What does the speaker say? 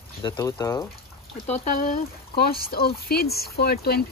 The total? The total cost of feeds for 20